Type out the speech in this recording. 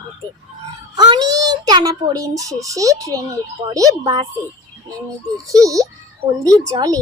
হতে। অনেক টানাপোড়েন শেষে ট্রেনের পরে বাসে নেমে দেখি হলদি জলে।